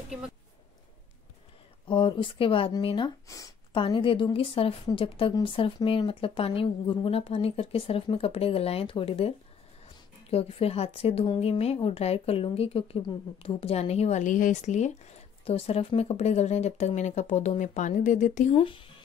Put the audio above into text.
और उसके बाद में ना पानी दे दूँगी सर्फ, जब तक सर्फ में मतलब पानी गुनगुना पानी करके सर्फ में कपड़े गलाएं थोड़ी देर, क्योंकि फिर हाथ से धोऊंगी मैं और ड्राई कर लूँगी, क्योंकि धूप जाने ही वाली है इसलिए। तो सर्फ में कपड़े गल रहे हैं जब तक मैंने कहा पौधों में पानी दे देती हूँ।